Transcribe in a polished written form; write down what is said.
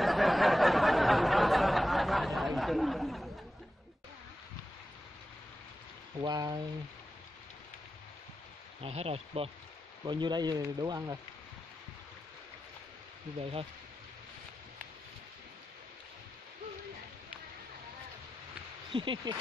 Qua hết rồi, bao nhiêu đây đủ ăn rồi. Đi về thôi.